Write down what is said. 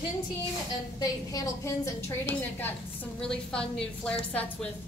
Pin team, and they handle pins and trading. They've got some really fun new flare sets with